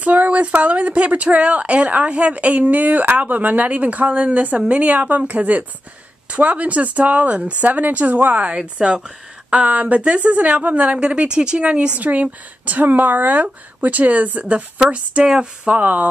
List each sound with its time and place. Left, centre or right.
0.0 s a sound: right
0.6 s a woman's voice: right
15.2 s speech: centre
15.7 s speech: right